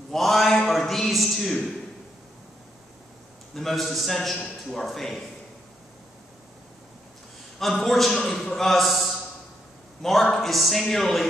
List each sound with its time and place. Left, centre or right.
0.1 s a sound: centre
3.5 s a man's voice: centre
7.5 s a man's voice: centre
8.6 s a man's voice: centre